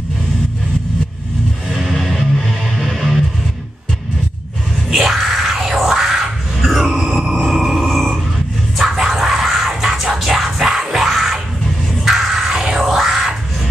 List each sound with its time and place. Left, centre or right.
1.7 s music: centre
2.0 s music: centre
4.9 s music: centre
5.8 s grunt: centre
7.2 s a sound: centre
8.7 s music: centre
12.9 s a sound: centre